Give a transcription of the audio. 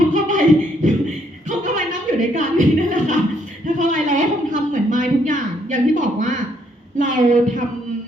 เข้าไป เขาก็ไปนั่งอยู่ด้วยกันนี่แหละค่ะถ้าเข้าไปเราก็คงทำเหมือนไม้ทุกอย่าง อย่างที่บอกว่าเราทำ